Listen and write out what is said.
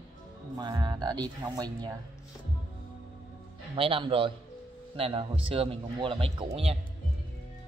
Mà đã đi theo mình mấy năm rồi. Cái này là hồi xưa mình còn mua là máy cũ nha.